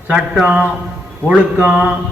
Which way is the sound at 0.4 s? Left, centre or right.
Centre.